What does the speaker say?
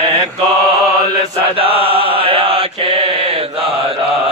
کول سݙا آکھے زہرا۔